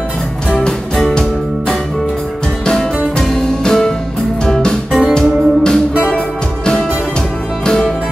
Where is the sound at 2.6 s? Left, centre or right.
Centre.